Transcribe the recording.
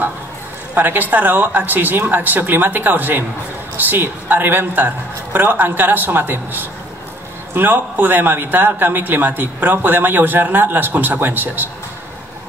Per aquesta raó exigim acció climàtica urgent. Sí, arribem tard, però encara som a temps. No podem evitar el canvi climàtic, però podem alleujar-ne les conseqüències.